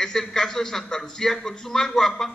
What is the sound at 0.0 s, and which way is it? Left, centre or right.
A man's voice, centre.